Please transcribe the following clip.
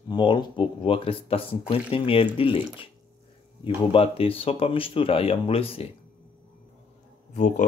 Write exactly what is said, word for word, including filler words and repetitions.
Mola um pouco, vou acrescentar cinquenta mililitros de leite. E vou bater só para misturar e amolecer. Vou